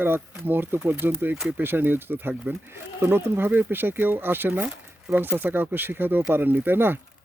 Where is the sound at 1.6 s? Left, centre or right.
Right.